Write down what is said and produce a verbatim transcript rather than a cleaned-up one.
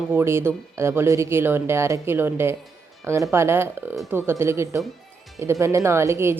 കൂടിയതും അതേപോലെ ഒരു കിലോന്റെ, അര കിലോന്റെ, അങ്ങനെ പല തൂക്കത്തിൽ കിട്ടും. ഇതിപ്പോൾ തന്നെ നാല് കെ.